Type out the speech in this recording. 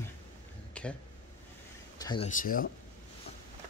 이렇게 차이가 있어요.